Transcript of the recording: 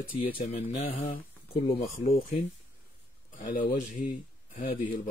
التي يتمناها كل مخلوق على وجه هذه.